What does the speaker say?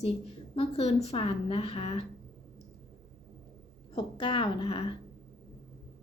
เมื่อคืนฝันนะคะ69นะคะ